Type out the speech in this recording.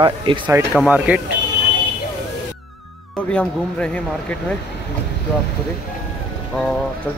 एक साइड का मार्केट। तो अभी हम घूम रहे हैं मार्केट में, तो आप पूरे और चलते।